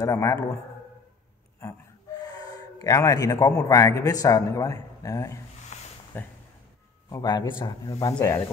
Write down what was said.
Rất là mát luôn. Đó. Cái áo này thì nó có một vài cái vết sờn này các bác này. Đấy. Đây. Có vài vết sờn, nó bán rẻ thì.